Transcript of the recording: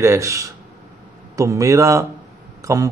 Dash. तो मेरा।